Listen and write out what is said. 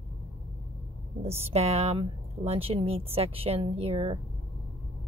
The Spam, luncheon meat section here.